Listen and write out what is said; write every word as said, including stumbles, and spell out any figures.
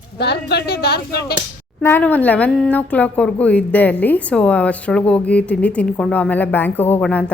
ನಾನು ಒಂದು ಲೆವೆನ್ ಓ ಕ್ಲಾಕ್ವರೆಗೂ ಇದ್ದೆ ಅಲ್ಲಿ. ಸೊ ಅಷ್ಟರೊಳಗೆ ಹೋಗಿ ತಿಂಡಿ ತಿನ್ಕೊಂಡು ಆಮೇಲೆ ಬ್ಯಾಂಕಿಗೆ ಹೋಗೋಣ ಅಂತ.